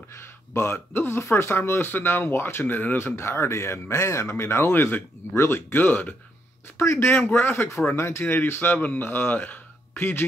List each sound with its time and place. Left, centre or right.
0.1 s speech: left
6.8 s speech: left
7.1 s speech: left